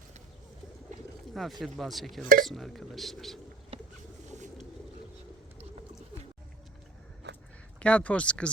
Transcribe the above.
Afiyet bal şeker olsun arkadaşlar. Gel Porsuk kızı.